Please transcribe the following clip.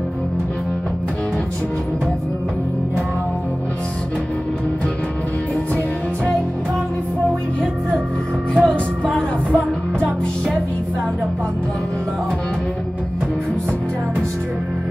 That you can never renounce. It didn't take long before we hit the coast, but a fucked up Chevy found a bungalow. Cruising down the strip.